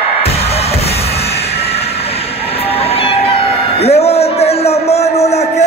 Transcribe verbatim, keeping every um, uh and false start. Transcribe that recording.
Levanten la mano la